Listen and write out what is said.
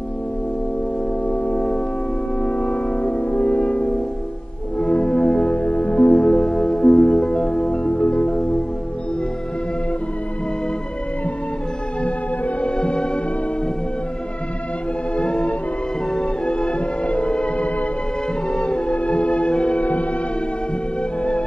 (no speech)